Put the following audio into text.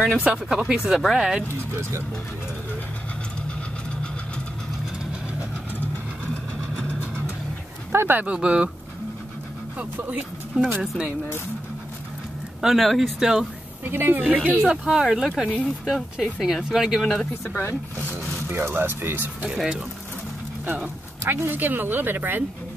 Earned himself a couple pieces of bread. These guys got bulgy eyes, right? Bye-bye, Boo-Boo. Hopefully. I don't know what his name is. Oh no, he's still... Look at him, He gives up hard. Look, honey, he's still chasing us. You want to give him another piece of bread? This will be our last piece if we get it to him. Oh. I can just give him a little bit of bread.